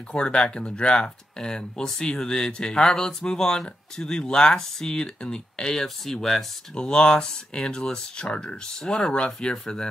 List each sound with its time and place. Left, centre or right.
0.1 s speech: centre
6.7 s speech: centre